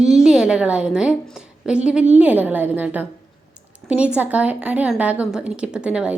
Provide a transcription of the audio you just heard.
ഇലകളായിരുന്നു, വലിയ വലിയ ഇലകളായിരുന്നു കേട്ടോ. പിന്നെ ഈ ചക്ക അട ഉണ്ടാക്കുമ്പോൾ എനിക്കിപ്പോൾ തന്നെ.